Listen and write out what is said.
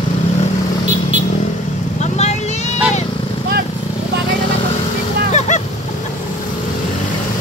Ma'am Marlene! Paul, kumagay na lang.